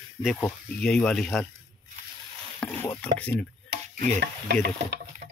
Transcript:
देखो यही वाली हल बोतल किसी ने, ये देखो।